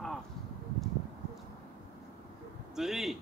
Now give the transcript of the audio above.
3.